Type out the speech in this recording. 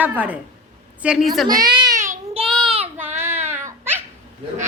பாடு. சரி, நீ சொல்லு. இங்கே வா.